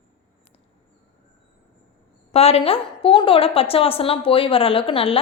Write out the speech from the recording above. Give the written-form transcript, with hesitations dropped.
பாருங்கள், பூண்டோட பச்சை வாசம்லாம் போய் வர அளவுக்கு நல்லா